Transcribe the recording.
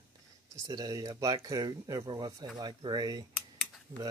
Just did a black coat over with a light gray.